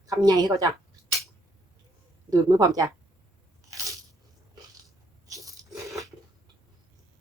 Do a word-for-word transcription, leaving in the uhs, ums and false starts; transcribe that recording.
คำใหญ่ให้เขาจ้ะ ดูดมือพร้อมจ้ะ